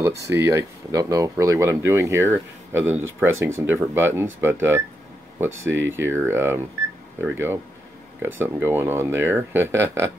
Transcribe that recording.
Let's see, I don't know really what I'm doing here other than just pressing some different buttons, but let's see here. There we go. Got something going on there.